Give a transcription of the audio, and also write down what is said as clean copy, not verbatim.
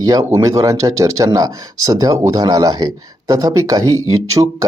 या उमेदवारांच्या चर्चांना सध्या उधाण आलं आहे. तथापि काही इच्छुक.